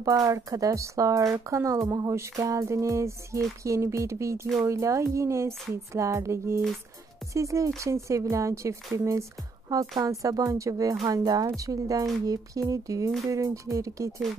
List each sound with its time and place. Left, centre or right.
0.0 s speech: right
1.9 s music: right
9.7 s speech: right
13.3 s music: right